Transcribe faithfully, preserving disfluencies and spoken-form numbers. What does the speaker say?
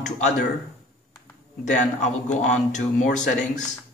To other, then I will go on to more settings.